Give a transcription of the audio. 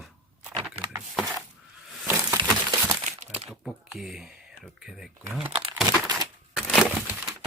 이렇게 됐고, 떡볶이 이렇게 됐고요.